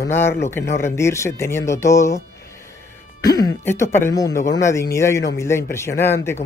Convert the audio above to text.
Lo que es no rendirse, teniendo todo. Esto es para el mundo, con una dignidad y una humildad impresionante.